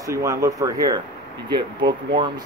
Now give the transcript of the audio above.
So you want to look for here. You get bookworms.